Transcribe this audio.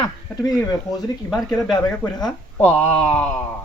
তুমি সৰুজনীক ইমান কেলে বেয়া বেয়াকৈ কৈ থাকা? অ।